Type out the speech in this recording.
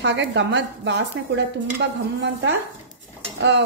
ಹಾಗೆ ಘಮದ ವಾಸನೆ ಕೂಡ ತುಂಬ ಘಮ್ ಅಂತ.